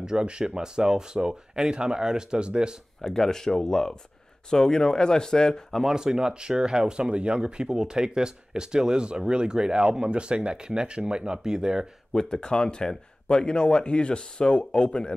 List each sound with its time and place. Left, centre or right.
0.0 s speech: right
3.0 s speech: centre
5.9 s speech: centre
12.1 s speech: centre